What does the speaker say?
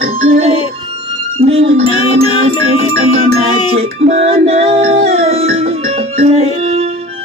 Me with 99 cents of my magic money.